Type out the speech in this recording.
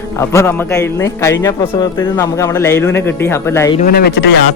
അപ്പോൾ നമുക്ക് അതിൽ നിന്ന് കഴിഞ്ഞ പ്രസവത്തിന് നമുക്ക് നമ്മുടെ ലൈലുവിനെ കിട്ടി. അപ്പോൾ ലൈലുവിനെ വെച്ചിട്ട് യാത്ര.